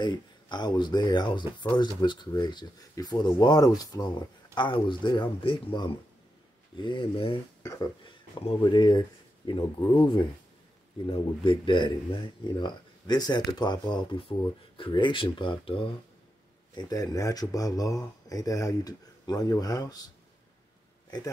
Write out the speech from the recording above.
I was there. I was the first of his creations. Before the water was flowing, I was there. I'm Big Mama. Yeah, man. I'm over there, you know, grooving, you know, with Big Daddy, man. You know, this had to pop off before creation popped off. Ain't that natural by law? Ain't that how you run your house? Ain't that